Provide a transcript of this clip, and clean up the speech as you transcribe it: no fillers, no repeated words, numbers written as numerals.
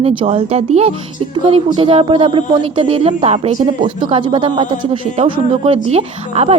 জলটা দিয়ে একটুখানি ফুটে যাওয়ার পরে তারপরে পনিরটা দিয়ে দিলাম। তারপরে এখানে পোস্ত কাজু বাদাম বাটা ছিল সেটাও সুন্দর করে দিয়ে আবার।